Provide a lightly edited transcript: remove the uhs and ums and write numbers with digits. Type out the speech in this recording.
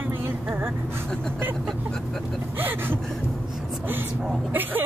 Something's wrong.